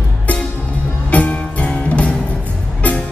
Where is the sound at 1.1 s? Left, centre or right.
Left.